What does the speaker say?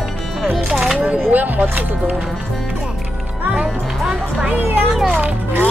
여기 모양 맞춰서 넣어놓은. 네.